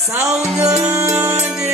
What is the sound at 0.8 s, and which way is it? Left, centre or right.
Music, right.